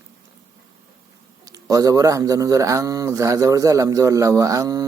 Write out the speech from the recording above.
অজবরা হামজা নুন জবর আং, ঝা জবর জা, লাম জবর লা, ওয়া আং।